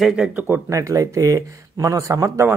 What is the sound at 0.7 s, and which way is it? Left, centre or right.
Speech, right.